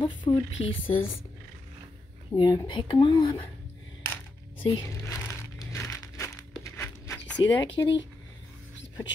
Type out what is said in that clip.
The food pieces. You're gonna pick them all up. See? Do you see that, kitty? Just put